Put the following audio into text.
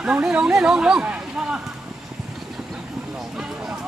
ลงดิลงดิลงลง